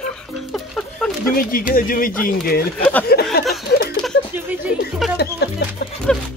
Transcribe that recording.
Jumijingle, jumijingle. Jumijingle na po.